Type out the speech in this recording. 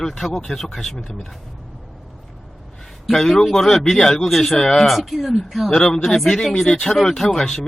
타고 계속 가시면 됩니다. 그러니까 이런 거를 미리 알고 계셔야 60km 여러분들이 미리미리 차로를 타고 가시면.